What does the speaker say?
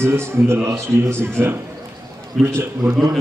In the last year's exam, which were not.